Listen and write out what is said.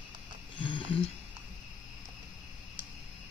Mm-hmm.